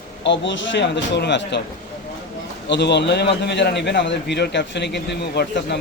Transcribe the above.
অবশ্যই আমাদের শোরুমে আসতে হবে, অথবা অনলাইনের মাধ্যমে যারা নেবেন আমাদের ভিডিওর ক্যাপশনে কিন্তু হোয়াটসঅ্যাপ।